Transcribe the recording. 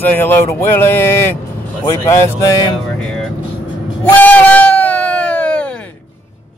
Say hello to Willie. We passed him. Over here. Willie!